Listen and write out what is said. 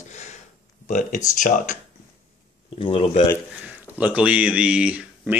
But it's chalk in a little bag. Luckily, the main